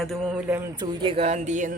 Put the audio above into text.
അതുമൂലം സൂര്യകാന്തി.